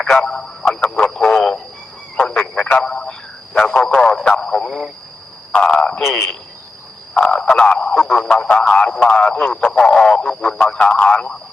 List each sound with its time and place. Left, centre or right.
0.0 s a man's voice: centre
6.0 s a man's voice: centre
7.1 s a man's voice: centre